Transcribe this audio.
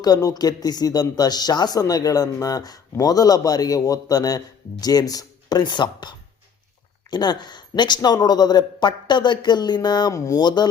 ಕೆತ್ತಿಸಿದಂಥ ಶಾಸನಗಳನ್ನು ಮೊದಲ ಬಾರಿಗೆ ಓದ್ತಾನೆ ಜೇಮ್ಸ್ ಪ್ರಿನ್ಸಪ್. ಇನ್ನು ನೆಕ್ಸ್ಟ್ ನಾವು ನೋಡೋದಾದರೆ ಪಟ್ಟದಕಲ್ಲಿನ ಮೊದಲ.